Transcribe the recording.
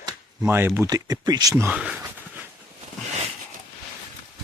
Має бути епічно.